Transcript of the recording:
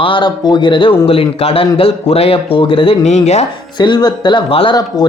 மாறப்போகிறது. உங்களின் கடன்கள் குறைய போகிறது. நீங்க செல்வத்தில் வளர.